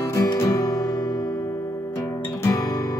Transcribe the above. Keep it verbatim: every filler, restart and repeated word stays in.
(no speech)